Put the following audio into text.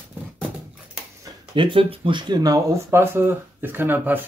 Jetzt musst du genau aufpassen, es kann ja passieren,